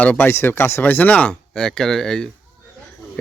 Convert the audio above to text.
আরো পাইছে, কাছে পাইছে না একেবারে এই।